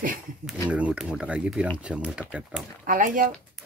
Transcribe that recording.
Ngutek-ngutek iki pirang jam ngutek ketok? Ala ya.